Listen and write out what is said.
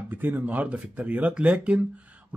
حبتين النهارده في التغييرات، لكن.